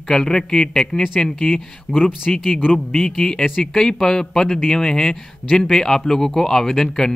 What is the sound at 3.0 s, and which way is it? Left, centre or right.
Speech, centre.